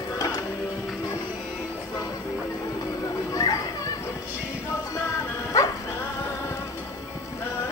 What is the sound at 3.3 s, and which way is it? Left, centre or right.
Children playing, left.